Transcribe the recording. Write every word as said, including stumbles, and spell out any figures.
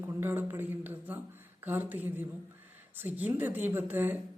கொண்டாடப்படுகின்றது தான் கார்த்திகை தீபம். ஸோ இந்த தீபத்தை.